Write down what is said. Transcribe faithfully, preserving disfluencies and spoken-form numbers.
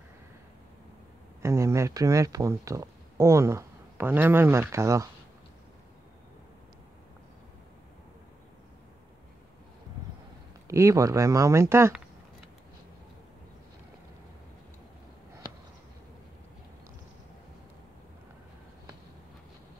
En el primer punto, uno, ponemos el marcador y volvemos a aumentar.